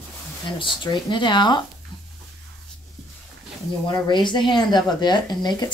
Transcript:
Kind of straighten it out. And you want to raise the hand up a bit and make it